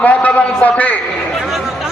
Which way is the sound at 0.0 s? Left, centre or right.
Centre.